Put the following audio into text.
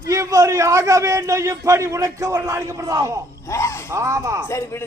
இவ்வாறு ஆக வேண்டும். இப்படி உனக்கு ஒரு நாளைக்கு இப்படிதாகும். ஆமா. சரி விடு.